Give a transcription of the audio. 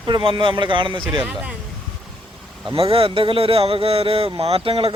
എപ്പോഴും വന്ന് നമ്മൾ കാണുന്നത് ശരിയല്ല. നമുക്ക് എന്തെങ്കിലും ഒരു അവർക്ക് ഒരു മാറ്റങ്ങളൊക്കെ.